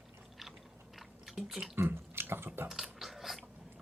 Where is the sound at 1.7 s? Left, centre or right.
Right.